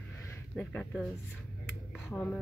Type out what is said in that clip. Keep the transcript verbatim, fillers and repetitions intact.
They've got those Palmer.